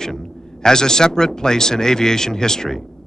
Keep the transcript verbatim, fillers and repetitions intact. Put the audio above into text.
Has a separate place in aviation history.